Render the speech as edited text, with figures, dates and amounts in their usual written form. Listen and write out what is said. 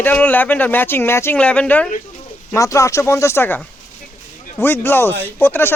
এটা হলো lavender matching, matching lavender, মাত্র 850 টাকা উইথ ব্লাউজ। প্রত্যেকটার।